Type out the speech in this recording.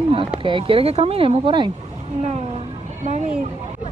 Ok, ¿quieres que caminemos por ahí? No, mami.